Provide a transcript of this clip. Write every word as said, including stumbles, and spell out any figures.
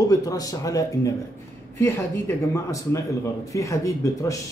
وبترش على النبات. في حديد يا جماعة ثنائي الغرض، في حديد بترش.